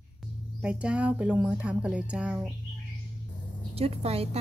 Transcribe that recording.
ไปเจ้า ไปลงมือทำกั๋นเลยเจ้า จุดไฟตั